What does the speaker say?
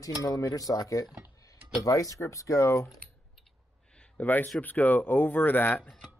Millimeter socket. The vice grips go over that.